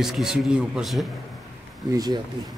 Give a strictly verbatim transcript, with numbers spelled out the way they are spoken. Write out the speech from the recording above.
इसकी सीढ़ियाँ ऊपर से नीचे आती हैं।